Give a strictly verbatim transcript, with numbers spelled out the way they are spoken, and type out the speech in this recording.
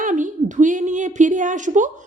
আমি ধুয়ে নিয়ে ফিরে আসব।